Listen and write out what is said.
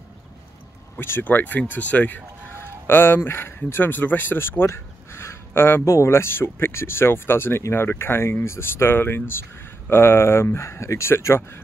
Which is a great thing to see. In terms of the rest of the squad, more or less sort of picks itself, doesn't it? You know, the Kanes, the Sterlings, etc.